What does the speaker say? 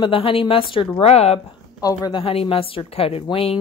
Of the honey mustard rub over the honey mustard coated wings.